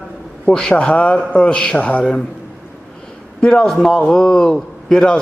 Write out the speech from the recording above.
Bu şəhər öz şəhərim. Biraz nağıl, biraz.